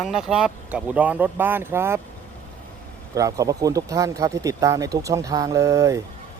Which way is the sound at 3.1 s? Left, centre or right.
Centre.